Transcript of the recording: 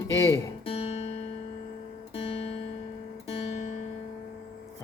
A.